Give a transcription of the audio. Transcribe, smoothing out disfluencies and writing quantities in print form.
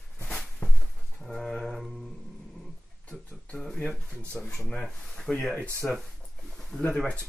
Yep, didn't say much on there. But yeah, it's a leatherette.